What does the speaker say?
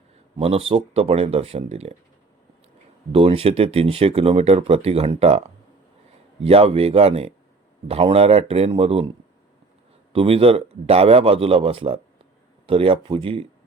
मनसोक्तपणे दर्शन दिले. 200 ते 300 किलोमीटर प्रति घंटा या वेगाने धावणाऱ्या ट्रेनमधून तुम्ही जर डाव्या बाजूला बसलात तर या फुजी.